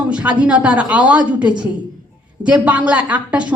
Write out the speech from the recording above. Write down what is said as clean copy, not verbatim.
স্বাধীনতার আওয়াজ উঠেছে যে বাংলা একটা।